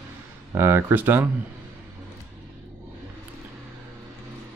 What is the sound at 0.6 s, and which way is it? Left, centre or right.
Speech, right.